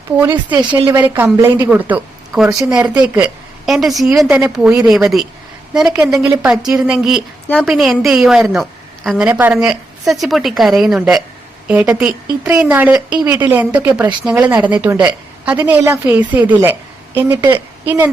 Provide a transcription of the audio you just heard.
Police സ്റ്റേഷനിൽ വരെ complaint കൊടുത്തു. കുറച്ചു നേരത്തേക്ക് എന്റെ ജീവൻ തന്നെ പോയി രേവതി. നിനക്കെന്തെങ്കിലും പറ്റിയിരുന്നെങ്കിൽ ഞാൻ പിന്നെ എന്ത് ചെയ്യുമായിരുന്നു? അങ്ങനെ പറഞ്ഞ് സച്ചിപ്പൊട്ടി കരയുന്നുണ്ട്. ഏട്ടത്തി, ഇത്രയും നാള് ഈ വീട്ടിൽ എന്തൊക്കെ പ്രശ്നങ്ങൾ നടന്നിട്ടുണ്ട്, അതിനെല്ലാം ഫേസ് ചെയ്തില്ലേ? എന്നിട്ട് ഇന്നെന്താ?